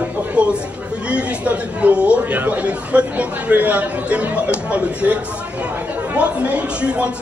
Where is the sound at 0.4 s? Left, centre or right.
Centre.